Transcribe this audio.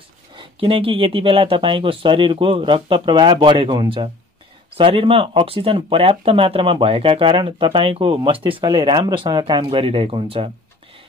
किनकि यति बेला तपाईको शरीरको रक्त प्रवाह बढेको हुन्छ। शरीरमा अक्सिजन पर्याप्त मात्रामा भएका कारण तपाईको मस्तिष्कले राम्रोसँग काम गरिरहेको हुन्छ।